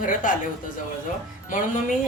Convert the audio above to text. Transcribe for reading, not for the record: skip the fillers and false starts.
भरत आले होतं जवळजवळ, म्हणून मग मी.